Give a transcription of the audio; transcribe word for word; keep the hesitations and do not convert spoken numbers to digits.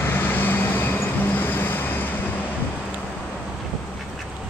(no speech)